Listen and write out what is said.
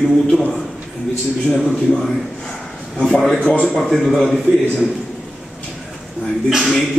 Minuto, ma invece bisogna continuare a fare le cose partendo dalla difesa. Ma evidentemente.